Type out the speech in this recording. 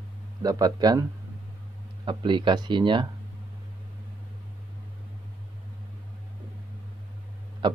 Dapatkan aplikasinya.